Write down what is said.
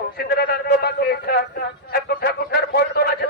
সিন্দরা দান বাকি এক কুঠা কুঠার ফল তোলা আছে।